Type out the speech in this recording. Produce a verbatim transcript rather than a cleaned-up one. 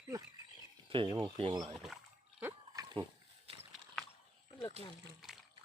พี่มึงเพียงหลายเลย มันเลิกงานกัน